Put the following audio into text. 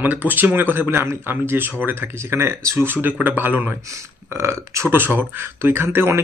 আমাদের পশ্চিমবঙ্গের কথাই বলি, আমি আমি যে শহরে থাকি সেখানে সুযোগ সুবিধা খুব একটা ভালো নয়, ছোটো শহর। তো এখান থেকে অনেক।